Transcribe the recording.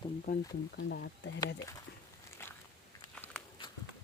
ತುಂಬ್ಕೊಂಡು ತುಂಬ್ಕೊಂಡು ಹಾಕ್ತಾ ಇರೋದೆ.